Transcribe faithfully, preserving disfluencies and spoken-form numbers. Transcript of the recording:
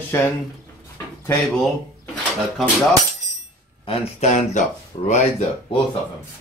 Table that comes up and stands up right there, both of them.